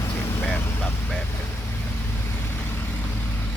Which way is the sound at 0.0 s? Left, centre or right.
Left.